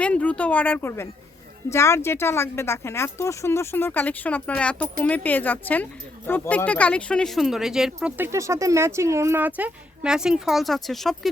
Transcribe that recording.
দ্রুত অর্ডার করবেন, যার যেটা লাগবে। দেখেন এত সুন্দর সুন্দর কালেকশন আপনারা এত কমে পেয়ে যাচ্ছেন। প্রত্যেকটা কালেকশনই সুন্দর। এই যে প্রত্যেকটার সাথে ম্যাচিং ওড়না আছে, ম্যাচিং ফলস আছে, সব।